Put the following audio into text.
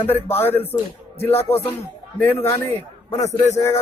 అందరికి బాగా తెలుసు. జిల్లా కోసం నేను కానీ మన సురేష్ అయ్య గారు.